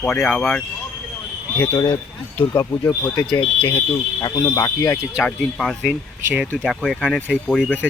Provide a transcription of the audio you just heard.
পরে আবার ভেতরে দুর্গাপুজো হতে যেহেতু এখনও বাকি আছে 4 দিন 5 দিন, সেহেতু দেখো এখানে সেই পরিবেশে।